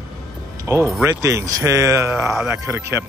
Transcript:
Oh, red things. Yeah, that could have kept.